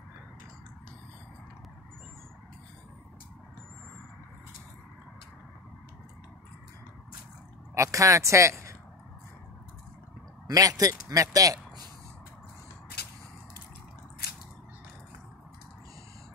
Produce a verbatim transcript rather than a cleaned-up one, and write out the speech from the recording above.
A contact method method.